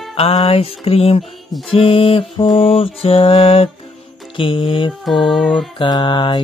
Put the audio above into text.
ice cream, J for jug, K for kite.